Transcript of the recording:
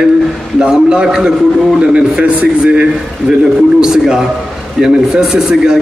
ለአምላክ ለኩሉ ለመንፈስ ጊዜ ወለኩሉ ሥጋ የመንፈስ የሥጋ።